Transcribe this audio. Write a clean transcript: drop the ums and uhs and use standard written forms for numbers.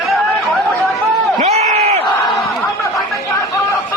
আমরা থাকতে কি আর কোনো রক্ত?